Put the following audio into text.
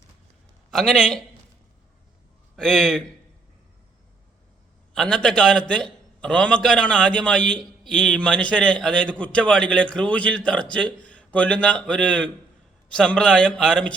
അങ്ങനെ അന്നത്തെ കാലത്ത് റോമക്കാരാണ് ആദ്യമായി ഈ മനുഷ്യരെ, അതായത് കുറ്റവാളികളെ ക്രൂശിൽ തറച്ച് കൊല്ലുന്ന ഒരു സമ്പ്രദായം ആരംഭിച്ചു.